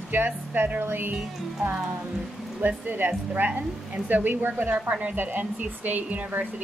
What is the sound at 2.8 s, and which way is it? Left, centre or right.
Speech, right.